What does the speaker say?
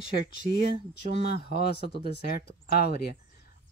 Enxertia de uma rosa do deserto áurea.